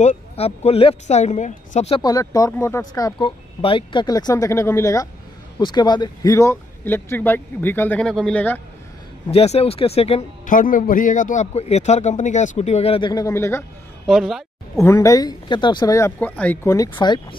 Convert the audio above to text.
तो आपको left side में सबसे पहले टॉर्क मोटर्स का आपको बाइक का कलेक्शन देखने को मिलेगा। उसके बाद hero electric bike vehicle देखने को मिलेगा। जैसे उसके सेकंड थर्ड में बढ़िएगा तो आपको एथर कंपनी का स्कूटी वगैरह देखने को मिलेगा। और राइट हुंडई के तरफ से भाई आपको आइकॉनिक 5।